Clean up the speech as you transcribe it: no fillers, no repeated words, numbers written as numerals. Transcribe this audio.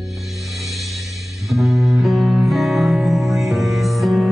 (no speech)